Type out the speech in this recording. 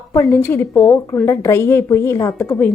అప్పటి నుంచి ఇది పోకుండా డ్రై అయిపోయి ఇలా అతుకుపోయింది.